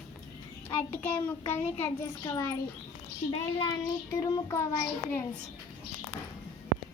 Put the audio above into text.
అరటికాయ ముక్కల్ని కట్ చేసుకోవాలి. బెల్లాన్ని తురుముకోవాలి ఫ్రెండ్స్.